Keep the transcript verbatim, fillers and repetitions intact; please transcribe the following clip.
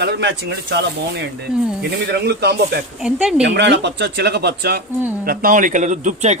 Colour matching అంటే చాలా బాగున్నాయండి. ఎనిమిది రంగులు కాంబో ప్యాక్. ఎంతండి? ఎమరాడ పచ్చ, చిలక పచ్చ, రత్నావళి కలర్, దుప్చాయ్.